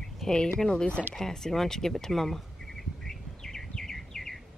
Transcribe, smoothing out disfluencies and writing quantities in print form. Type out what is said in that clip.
Hey, you're gonna lose that passy. Why don't you give it to Mama?